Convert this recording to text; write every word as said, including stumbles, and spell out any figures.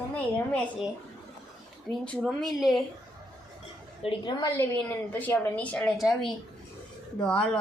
નહીં રમે છે. પિંચુ રમી લે, ઘડીક રમવા લેવી એને, પછી આપણે નિશાળે જાવી. તો હાલો.